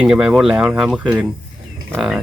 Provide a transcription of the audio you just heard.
กินกันไปหมดแล้วนะครับเมื่อคืน